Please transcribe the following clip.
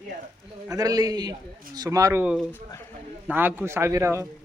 ಅದರಲ್ಲಿ ಸುಮಾರು 4000.